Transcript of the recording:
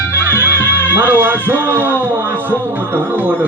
મારો આસો આસો મટણો.